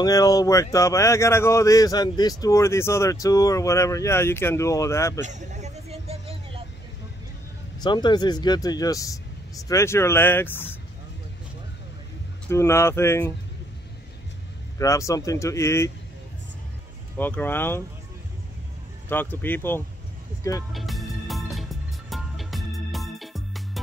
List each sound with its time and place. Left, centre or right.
0.0 s speech: centre
5.2 s a sound: right
7.8 s speech: centre
12.4 s speech: centre
14.8 s speech: centre
17.2 s speech: centre
19.0 s speech: centre
20.7 s music: centre